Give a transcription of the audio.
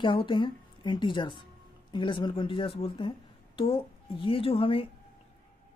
क्या होते हैं? इंटीजर्स, इंग्लिश में इनको इंटीजर्स बोलते हैं। तो ये जो हमें